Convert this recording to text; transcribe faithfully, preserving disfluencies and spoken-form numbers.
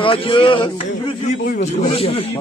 À Dieu.